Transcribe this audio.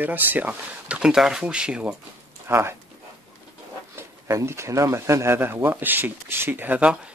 CA. دوك تعرفوا وش هو. ها عندك هنا مثلا هذا هو الشيء هذا.